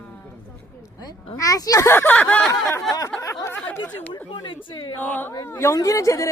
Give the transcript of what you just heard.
아, 싫어. 자기 집 울 뻔했지. 연기는 제대로.